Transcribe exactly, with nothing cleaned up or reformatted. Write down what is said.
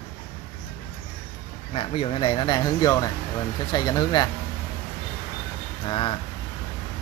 Nè, ví dụ như này nó đang hướng vô nè, mình sẽ xoay cho nó hướng ra. À.